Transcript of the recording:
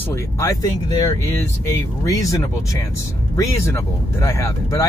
I think there is a reasonable chance, reasonable, that I have it. But I